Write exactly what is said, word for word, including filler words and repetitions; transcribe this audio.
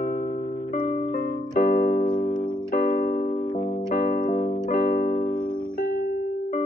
(no speech)